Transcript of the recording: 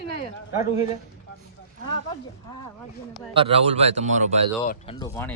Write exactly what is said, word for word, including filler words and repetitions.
રાહુલભાઈ, તમારો ભાઈ જો ઠંડુ પાણી.